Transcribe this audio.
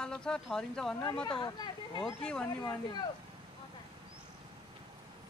छ ठहरिन्छ भनेर म त हो कि भन्ने।